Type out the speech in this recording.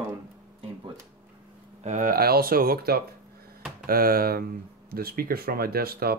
Input. I also hooked up the speakers from my desktop.